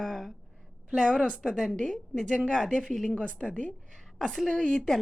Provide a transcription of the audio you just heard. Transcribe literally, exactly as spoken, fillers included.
Flavour వస్తుందండి. నిజంగా అదే ఫీలింగ్ వస్తుంది. అసలు ఈ తెల్ల.